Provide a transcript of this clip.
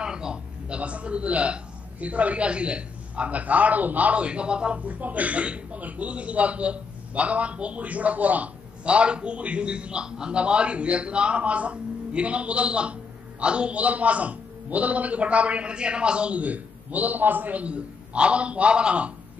அர்த்தம்? இந்த வசந்த ருத்துல சித்திர வைகாசியில அந்த காடோ நாடோ எங்க பார்த்தாலும் புஷ்பங்கள், மல்லி புஷ்பங்கள் குலுங்குது பாருங்க. பகவான் பொன்முடி சூட போறான், காடு பூமுடி சூடிட்டு இருந்தான். அந்த மாதிரி உயர்ந்ததான மாசம். இவனும் முதல்வன், அதுவும் முதல் மாசம். முதல்வனுக்கு பட்டாபிஷேகம் நினைச்சு என்ன மாசம் வந்தது? முதல் மாசமே வந்தது. அவனும் பாவனகன்.